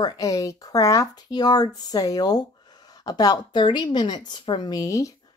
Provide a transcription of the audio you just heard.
A craft yard sale about 30 minutes from me.